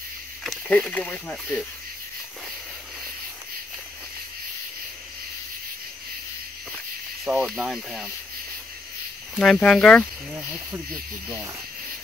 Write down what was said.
Caitlin, get away from that fish. Solid 9 pounds. 9 pound gar? Yeah, that's pretty good for a gar.